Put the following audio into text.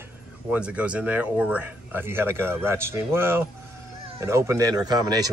ones that goes in there, or if you had like a ratcheting, well, an open end or a combination.